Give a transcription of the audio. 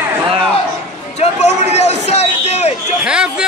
Jump over to the other side and do it. Jump Half the